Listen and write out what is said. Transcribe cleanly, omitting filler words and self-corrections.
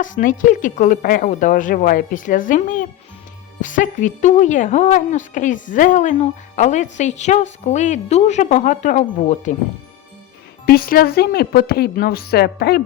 Не тільки коли природа оживає після зими, все квітує, гарно, скрізь зелено, але цей час, коли дуже багато роботи. Після зими потрібно все прибрати.